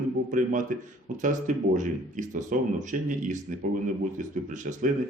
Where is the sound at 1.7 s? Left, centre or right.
Right.